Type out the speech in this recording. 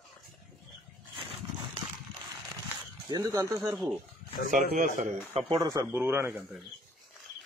ఎందుకు అంత సరుపు? సరుపు కాదు సార్, ఇది కప్పోటర్ సార్, బురుగురానికి అంత ఇది.